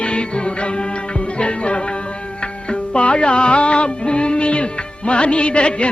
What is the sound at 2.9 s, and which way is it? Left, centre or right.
Music, left.